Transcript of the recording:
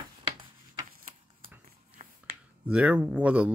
There was a